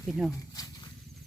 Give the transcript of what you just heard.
พี่น้อง